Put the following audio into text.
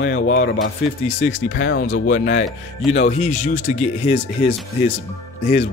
Wilder by 50, 60 pounds or whatnot, you know, he's used to get his